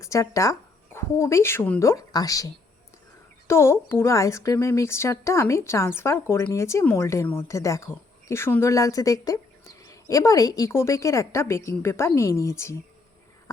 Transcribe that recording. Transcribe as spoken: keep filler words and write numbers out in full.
টেক্সচারটা খুবই সুন্দর আসে। তো পুরো আইসক্রিমের মিক্সচারটা আমি ট্রান্সফার করে নিয়েছি মোল্ডের মধ্যে। দেখো কি সুন্দর লাগছে দেখতে। এবারে ইকোবেকের একটা বেকিং পেপার নিয়ে নিয়েছি।